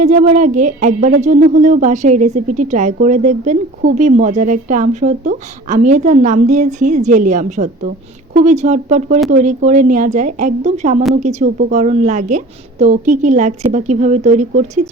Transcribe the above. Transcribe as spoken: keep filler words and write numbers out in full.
যাবার আগে একবারের জন্য হলেও বাসায় এই রেসিপিটি ট্রাই করে দেখবেন, খুবই মজার একটা আমসত্ত্ব। আমি এটার নাম দিয়েছি জেলি আমসত্ত্ব। খুবই ঝটপট করে তৈরি করে নেওয়া যায়, একদম সামান্য কিছু উপকরণ লাগে। তো কি কি লাগছে বা কিভাবে তৈরি করছি।